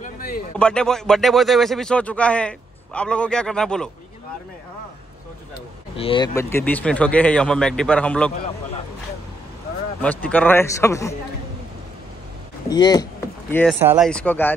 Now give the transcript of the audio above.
Birthday boy तो वैसे भी सो चुका है। आप लोगों को क्या करना है बोलो? ये 1:20 हो गए हैं, यहाँ मैकडी पर हम लोग मस्ती कर रहे हैं सब। ये साला इसको गाड़ी।